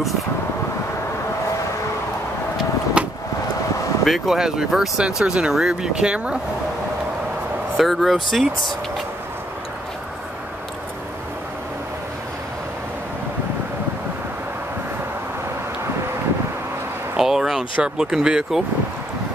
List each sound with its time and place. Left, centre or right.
3.0 s vehicle: centre
4.0 s speech: centre
7.8 s speech: centre
17.2 s speech: centre